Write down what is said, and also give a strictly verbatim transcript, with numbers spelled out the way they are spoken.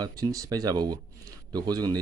फिन सिफाय जाबावो। द'खौ जों।